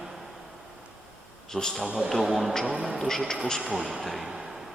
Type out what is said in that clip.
Została dołączona do Rzeczpospolitej.